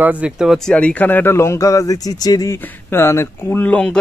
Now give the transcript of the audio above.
গাছ দেখতে পাচ্ছি। আর এখানে একটা লঙ্কা গাছ দেখছি, চেরি মানে কুল লঙ্কা।